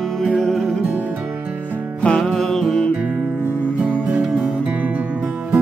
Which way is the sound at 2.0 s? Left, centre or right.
Centre.